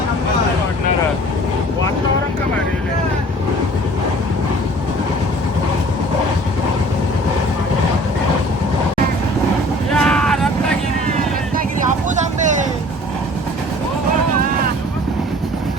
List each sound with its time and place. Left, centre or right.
9.9 s vehicle: centre
12.0 s vehicle: right